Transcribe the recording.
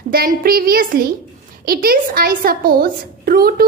Than previously. It is, I suppose, true to